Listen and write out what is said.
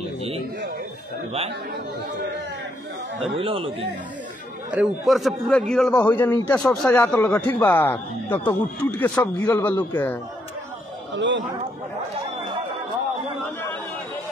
जी बा दबोइलो होलो कि? अरे ऊपर से पूरा गिरल बा, होई जन ईटा सब सजात लगा, ठीक बा, तब तक उ टूट के सब गिरल बा लोग के।